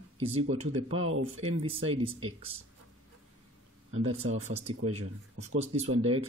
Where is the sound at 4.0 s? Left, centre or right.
Right.